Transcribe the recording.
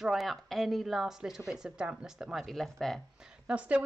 Dry up any last little bits of dampness that might be left there. Now, still